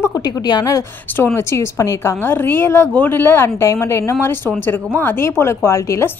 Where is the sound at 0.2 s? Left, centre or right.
Left.